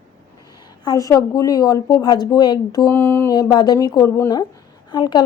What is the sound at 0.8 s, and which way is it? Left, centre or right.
Speech, centre.